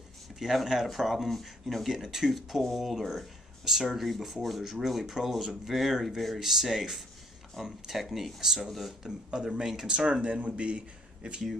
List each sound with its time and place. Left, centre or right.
0.4 s speech: centre
2.0 s speech: centre
9.3 s speech: centre
9.8 s speech: right